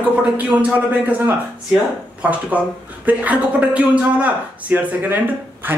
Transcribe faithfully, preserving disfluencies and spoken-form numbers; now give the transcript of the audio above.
अर्को पटक के हुन्छ होला ब्याङ्कसँग? Share first call. फेरि अर्को पटक के हुन्छ होला? Share second and final.